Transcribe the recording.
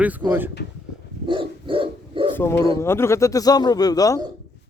Оприскувач. Саморобний. Андрюха, це ти сам робив, так? Да?